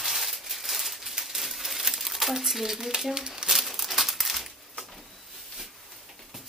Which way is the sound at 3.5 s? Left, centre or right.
Centre.